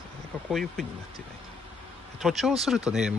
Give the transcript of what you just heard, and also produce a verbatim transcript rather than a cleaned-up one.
こういう風になってないと。徒長するとね。